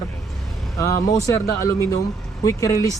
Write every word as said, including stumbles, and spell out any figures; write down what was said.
Uh, Moser na aluminum, quick release.